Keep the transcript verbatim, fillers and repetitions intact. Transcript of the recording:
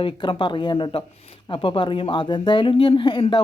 വിക്രം പറയുകയാണ് കേട്ടോ. അപ്പോൾ പറയും, അതെന്തായാലും ഞാൻ ഉണ്ടാവും.